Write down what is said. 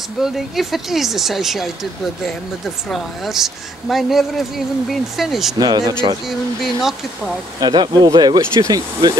Building, if it is associated with them, with the friars, may never have even been finished. No, that's right. Have even been occupied. Now that wall there, which do you think